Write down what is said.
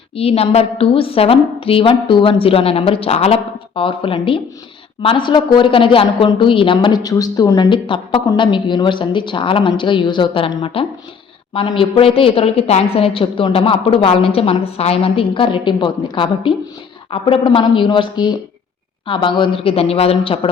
ఈ నెంబర్ 2731210 అనే నెంబర్ చాలా పవర్ఫుల్ అండి. మనసులో కోరిక అనేది అనుకుంటూ ఈ నెంబర్ని చూస్తూ ఉండండి. తప్పకుండా మీకు యూనివర్స్ అనేది చాలా మంచిగా యూజ్ అవుతారనమాట. మనం ఎప్పుడైతే ఇతరులకి thanks అనేది చెప్తూ ఉంటామో అప్పుడు వాళ్ళ నుంచే మనకు సాయం అనేది ఇంకా రెట్టింపు అవుతుంది. కాబట్టి అప్పుడప్పుడు మనం యూనివర్స్కి, ఆ భగవంతుడికి ధన్యవాదాలు చెప్పడం.